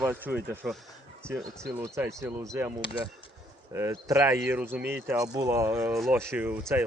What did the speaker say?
Чуєте, що цілу зиму, бля, треї, розумієте, а була лоші у цей.